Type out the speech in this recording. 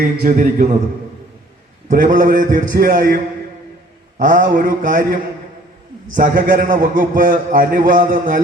ചെയ്തിരിക്കുന്നത്. പ്രിയമുള്ളവരെ, തീർച്ചയായും ആ ഒരു കാര്യം സഹകരണ വകുപ്പ് അനുവാദം.